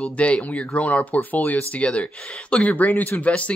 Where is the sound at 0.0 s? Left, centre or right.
Left.